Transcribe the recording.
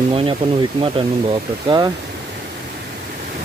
Semuanya penuh hikmah dan membawa berkah.